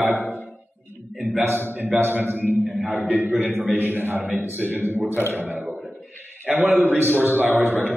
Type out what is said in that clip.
About investments and how to get good information and how to make decisions, and we'll touch on that a little bit. And one of the resources I always recommend